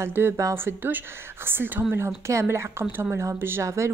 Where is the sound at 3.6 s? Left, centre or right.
Right.